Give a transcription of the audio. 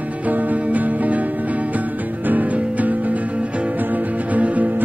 (no speech)